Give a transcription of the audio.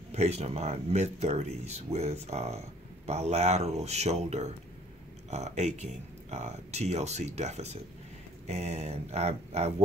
Patient of mine, mid-30s, with bilateral shoulder aching, TLC deficit. And I